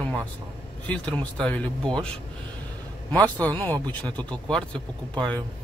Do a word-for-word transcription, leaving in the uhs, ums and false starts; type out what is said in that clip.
Масло. Фильтр мы ставили Bosch. Масло, ну, обычно Total Quartz я покупаю.